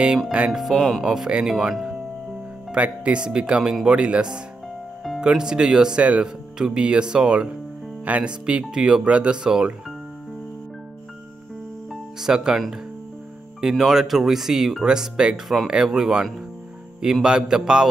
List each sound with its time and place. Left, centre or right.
0.5 s speech: centre
0.7 s speech: centre
1.0 s speech: centre
2.7 s speech: right
11.9 s music: centre
13.6 s speech: centre
15.4 s speech: centre